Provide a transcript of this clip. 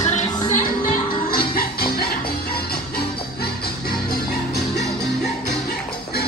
Presente.